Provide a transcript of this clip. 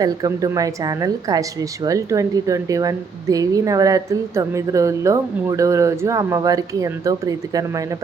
Welcome to my channel Kashvi's World 2021. దేవీ నవరాత్రులు 9 రోజుల్లో మూడవ రోజు అమ్మవారికి ఎంతో ప్రీతికరమైన.